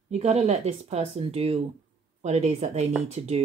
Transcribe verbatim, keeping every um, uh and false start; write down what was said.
You gotta let this person do what it is that they need to do.